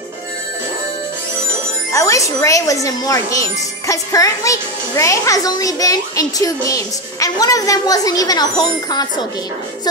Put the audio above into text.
I wish Ray was in more games, because currently Ray has only been in 2 games, and one of them wasn't even a home console game. So